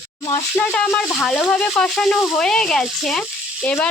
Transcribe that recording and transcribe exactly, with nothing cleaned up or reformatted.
মশলাটা আমার ভালোভাবে কষানো হয়ে গেছে। এবার।